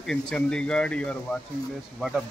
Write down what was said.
In Chandigarh, you are watching this. What a